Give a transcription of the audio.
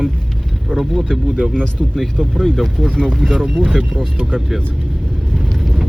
Роботи буде, в наступний хто прийде, в кожного буде роботи просто капець.